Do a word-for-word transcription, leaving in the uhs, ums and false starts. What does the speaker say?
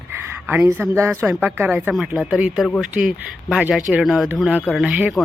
आणि समजा स्वयंपाक करायचा म्हटलं तर इतर गोष्टी, भाज्या चिरणं, धुणं करणं हे कोण.